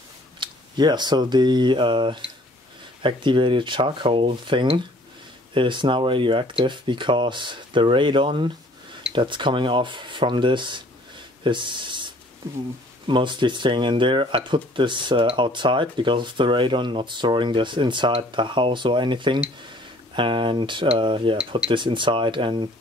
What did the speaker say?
Yeah, so the activated charcoal thing is now radioactive because the radon that's coming off from this is mostly staying in there. I put this outside because of the radon, not storing this inside the house or anything. And yeah, put this inside and